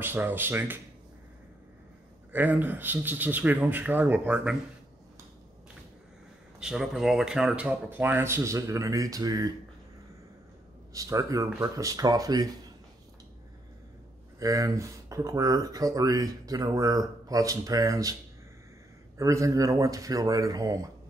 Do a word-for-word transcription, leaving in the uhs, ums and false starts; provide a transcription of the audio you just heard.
Style sink. And since it's a Sweet Home Chicago apartment, set up with all the countertop appliances that you're gonna need to start your breakfast coffee, and cookware, cutlery, dinnerware, pots and pans, everything you're gonna want to feel right at home.